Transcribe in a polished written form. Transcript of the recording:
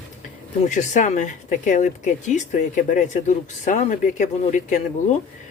Тому що саме таке липке тісто, яке береться до рук, саме б яке б воно рідке не було,